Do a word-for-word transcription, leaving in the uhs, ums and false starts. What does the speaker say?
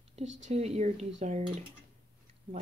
just to your desired.